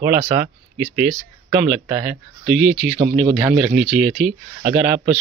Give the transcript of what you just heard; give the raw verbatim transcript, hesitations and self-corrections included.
थोड़ा सा स्पेस कम लगता है। तो ये चीज़ कंपनी को ध्यान में रखनी चाहिए थी। अगर आप।